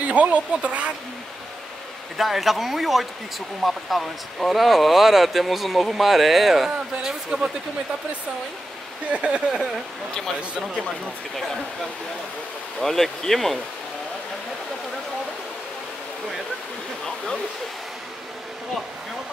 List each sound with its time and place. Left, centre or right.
0.0 s speech: right
2.1 s speech: centre
9.1 s speech: right
10.8 s speech: centre
12.8 s speech: centre